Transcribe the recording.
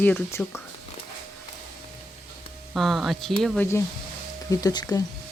Зірочок. А ті виді квіточки.